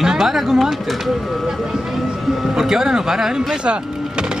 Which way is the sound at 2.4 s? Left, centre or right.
Centre.